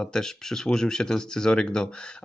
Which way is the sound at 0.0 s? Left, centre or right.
Centre.